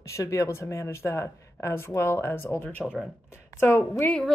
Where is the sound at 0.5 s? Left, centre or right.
Left.